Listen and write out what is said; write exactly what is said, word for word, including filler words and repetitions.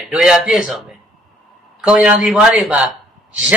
လိုရာပြည့်စုံမယ်။ကုန်ရာသီဖွားတွေမှာ